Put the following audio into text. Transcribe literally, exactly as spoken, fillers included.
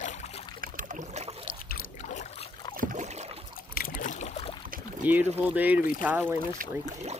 Beautiful day to be paddling this lake.